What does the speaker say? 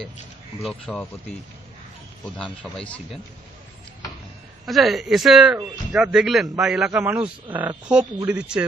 Block সভাপতি, প্রধান সবাই ছিলেন। আচ্ছা, এসে যা দেখলেন বা এলাকার মানুষ ক্ষোভ উগড়ে দিচ্ছে।